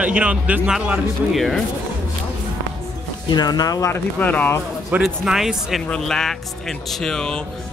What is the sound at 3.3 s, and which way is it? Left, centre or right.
Speech, left.